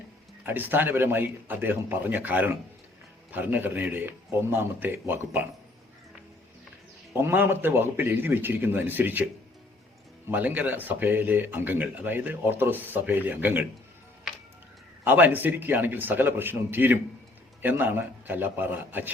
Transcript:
അടിസ്ഥാനപരമായി അദ്ദേഹം പറഞ്ഞ കാരണം ഭരണഘടനയുടെ ഒന്നാമത്തെ വകുപ്പാണ്. ഒന്നാമത്തെ വകുപ്പിൽ എഴുതി വച്ചിരിക്കുന്നതനുസരിച്ച് മലങ്കര സഭയിലെ അംഗങ്ങൾ, അതായത് ഓർത്തഡോക്സ് സഭയിലെ അംഗങ്ങൾ, അവ അനുസരിക്കുകയാണെങ്കിൽ സകല പ്രശ്നവും തീരും എന്നാണ് കല്ലാപ്പാറ അച്ഛൻ.